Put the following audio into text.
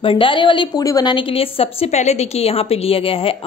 भंडारे वाली पूड़ी बनाने के लिए सबसे पहले देखिए यहाँ पे लिया गया है।